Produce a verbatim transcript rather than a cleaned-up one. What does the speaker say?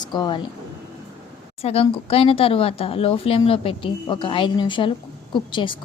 చేసుకోవాలి. సగం కుక్ అయిన తరువాత లో ఫ్లేమ్లో పెట్టి ఒక ఐదు నిమిషాలు కుక్ చేసుకోవాలి.